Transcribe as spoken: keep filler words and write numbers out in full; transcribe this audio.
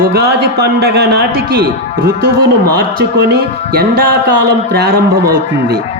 ఉగాది పండగ నాటికి ఋతువును మార్చుకొని ఎండాకాలం ప్రారంభమవుతుంది.